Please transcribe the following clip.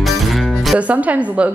So sometimes Logan